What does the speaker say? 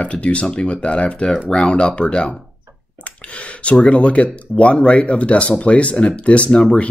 Have to do something with that. I have to round up or down. So we're going to look at one right of the decimal place, and if this number